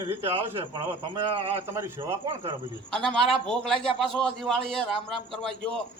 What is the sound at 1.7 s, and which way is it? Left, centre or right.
Speech, centre.